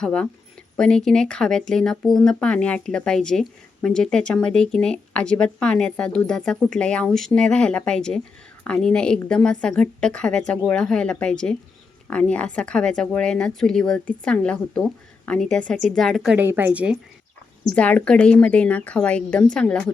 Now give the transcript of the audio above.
खवा. पण की नाही खव्यातले ना पूर्ण पाणी आटलं पाहिजे, म्हणजे त्याच्यामध्ये की नाही अजिबात पाण्याचा दुधाचा कुठलाही अंश नाही राहायला पाहिजे आणि ना एकदम असा घट्ट खव्याचा गोळा व्हायला पाहिजे. आणि असा खव्याचा गोळा आहे ना चुलीवरतीच चांगला होतो आणि त्यासाठी जाड कढई पाहिजे. जाड कढईमध्ये ना खवा एकदम चांगला होतो.